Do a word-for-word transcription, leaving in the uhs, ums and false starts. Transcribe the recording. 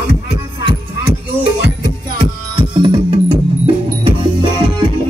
ช้าสามช้าโยกไว้พี่จ๋า